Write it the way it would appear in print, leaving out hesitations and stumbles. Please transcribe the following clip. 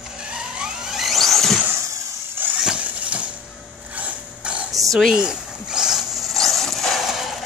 Sweet.